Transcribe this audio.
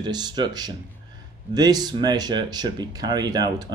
Destruction. This measure should be carried out.